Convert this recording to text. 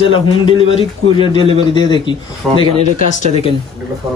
জেলা home delivery, courier delivery দিয়ে দেখি। দেখেন এটা কাজটা দেখেন।